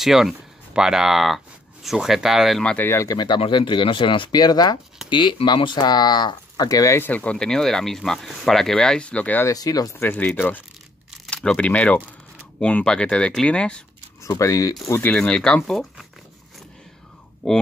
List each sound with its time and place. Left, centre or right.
0.0 s speech: centre
3.2 s speech: left
4.3 s speech: left
5.1 s speech: left
7.0 s speech: left
9.5 s speech: left
10.1 s speech: left
11.3 s speech: centre
14.2 s speech: left
15.0 s speech: centre